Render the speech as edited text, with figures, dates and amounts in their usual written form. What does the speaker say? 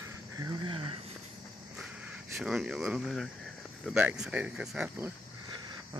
Here we are, showing you a little bit of the backside of Cassopolis.